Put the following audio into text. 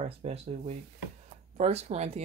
Especially weak. 1 Corinthians.